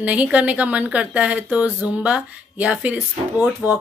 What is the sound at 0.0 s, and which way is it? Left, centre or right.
Speech, right.